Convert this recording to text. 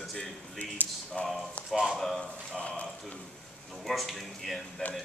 Leads farther to the worsening end than it.